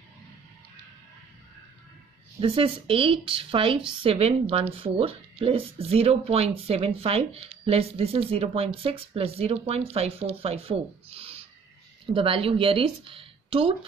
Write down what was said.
This is 85714 plus 0.75 plus this is 0.6 plus 0.5454. The value here is 2.